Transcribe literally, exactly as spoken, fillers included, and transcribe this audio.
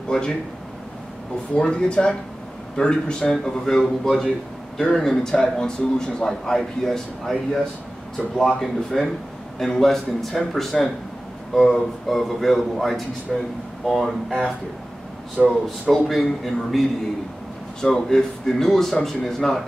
Budget before the attack, thirty percent of available budget during an attack on solutions like I P S and I D S to block and defend, and less than ten percent of, of available I T spend on after. So scoping and remediating. So if the new assumption is not